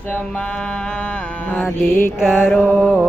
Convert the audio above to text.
માં દીકરો.